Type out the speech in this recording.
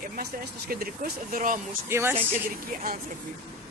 Είμαστε στους κεντρικούς δρόμους, σαν κεντρικοί άνθρωποι.